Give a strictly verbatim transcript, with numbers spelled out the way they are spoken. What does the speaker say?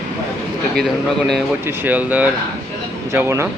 তো বিধাননগর নেমে পড়ছি, শিয়ালদার যাবো না।